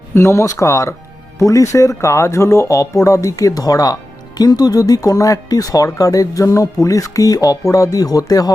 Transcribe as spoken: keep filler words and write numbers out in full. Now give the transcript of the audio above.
নমস্কার। পুলিশের কাজ হলো অপরাধীকে ধরা, কিন্তু যদি কোনো একটি সরকারের জন্য পুলিশকেই অপরাধী হতে হয়।